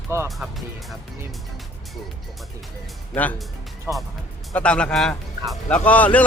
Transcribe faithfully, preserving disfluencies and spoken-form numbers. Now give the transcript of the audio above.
ก็ขับดีครับ นิ่ม ถูกปกติเลย นะ คือชอบอะครับ ก็ตามราคา ครับ แล้วก็เรื่อง